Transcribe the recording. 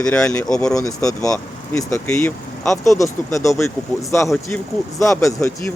Територіальної оборони 102, місто Київ. Авто доступне до викупу за готівку, за безготівку.